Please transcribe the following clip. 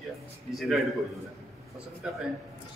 इसी राइड को जो है पसंद कर रहे हैं।